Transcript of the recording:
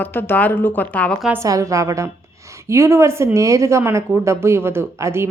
కొత్త దారులు, కొత్త అవకాశాలు రావడం. యూనివర్స్ నేరుగా మనకు డబ్బు ఇవ్వదు. అది.